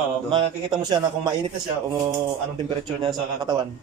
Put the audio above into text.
Makikita mo siya na kung mainit na siya o anong temperature niya sa katawan.